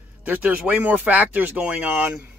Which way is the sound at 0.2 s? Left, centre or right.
Right.